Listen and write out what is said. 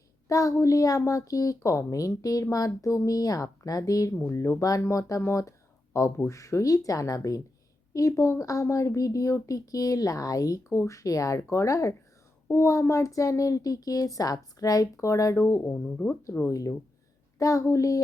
তাহলে আমাকে কমেন্টের মাধ্যমে আপনাদের মূল্যবান মতামত অবশ্যই জানাবেন এবং আমার ভিডিওটিকে লাইক ও শেয়ার করার ও আমার চ্যানেলটিকে সাবস্ক্রাইব করারও অনুরোধ রইল। তাহলে।